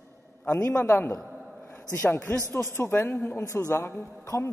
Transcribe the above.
An niemand anderen. Sich an Christus zu wenden und zu sagen, komm.